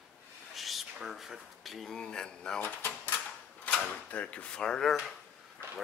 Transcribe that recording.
She's perfect, clean, and now I will take you further.